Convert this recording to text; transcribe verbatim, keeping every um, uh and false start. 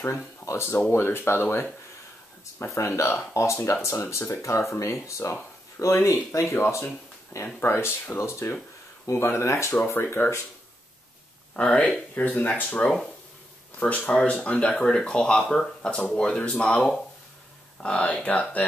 Oh, this is a Warther's, by the way. My friend uh, Austin got the Southern Pacific car for me, so it's really neat. Thank you, Austin and Bryce, for those two. Move on to the next row of freight cars. Alright, here's the next row. First car is an undecorated coal hopper. That's a Warther's model. Uh, I got that.